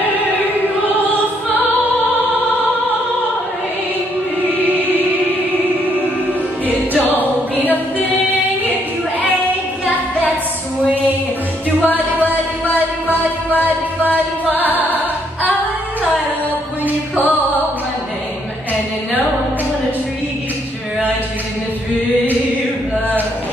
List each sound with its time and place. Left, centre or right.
4.6 s music: right
6.9 s music: left
11.8 s music: left
13.6 s music: left